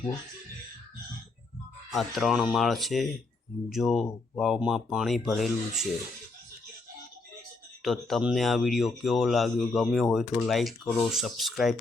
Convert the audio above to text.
આ ત્રણ માળ છે. જો વાવમાં પાણી ભરેલું છે. તો તમને આ વિડીયો કેવો લાગ્યો? ગમ્યો હોય તો લાઈક કરો, સબસ્ક્રાઈબ.